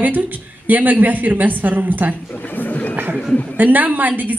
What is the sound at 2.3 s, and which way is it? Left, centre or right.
Speech, left.